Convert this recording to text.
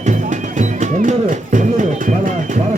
ಎಲ್ಲರೂ ಎಲ್ಲರೂ ಬಹಳ ಬಹಳ.